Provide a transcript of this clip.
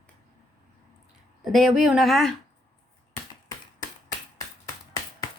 The Devil นะคะ